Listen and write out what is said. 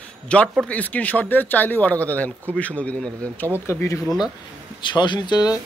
ঝটপট স্ক্রিনশট দিয়ে চাইলেই অর্ডার করতে দেখেন, খুবই সুন্দর কিন্তু ওনারা দেখেন, চমৎকার বিউটিফুল ওনা। 600 নিচে।